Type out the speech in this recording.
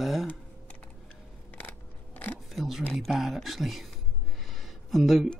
There. That feels really bad actually. And